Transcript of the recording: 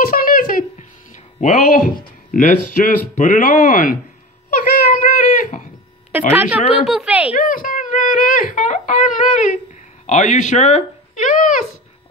What song is it? Well, let's just put it on. Okay, I'm ready. It's Are you sure? Poo Poo Face. Yes, I'm ready. I'm ready. Are you sure? Yes.